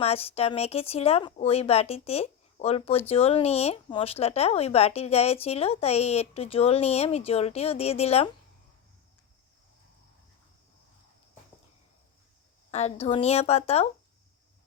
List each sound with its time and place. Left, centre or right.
0.0 s speech: left
12.7 s speech: left